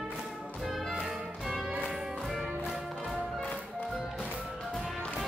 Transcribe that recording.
(no speech)